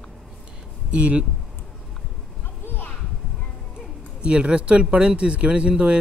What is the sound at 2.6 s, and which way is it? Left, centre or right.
Children playing, left.